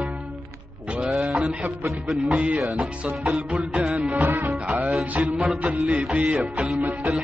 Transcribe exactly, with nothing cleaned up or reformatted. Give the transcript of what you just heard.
وأنا نحبك بالنية نقصد البلدان، تعالجي المرض اللي بيا بكلمة.